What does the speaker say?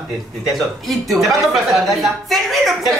De telle sorte. C'est pas ton professeur d'anglais, ça? C'est lui le